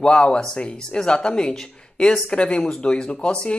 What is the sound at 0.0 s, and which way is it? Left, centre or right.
Speech, left.